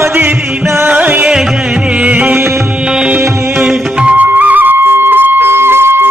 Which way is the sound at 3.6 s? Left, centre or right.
Centre.